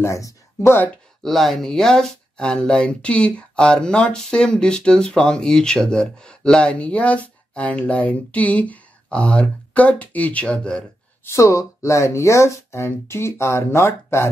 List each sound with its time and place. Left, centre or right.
0.0 s speech: left
1.2 s speech: centre
11.2 s speech: left